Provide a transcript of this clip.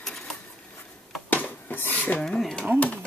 So now